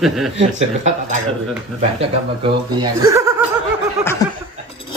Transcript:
Sebab tak takut. Baca gak mau kopi aku.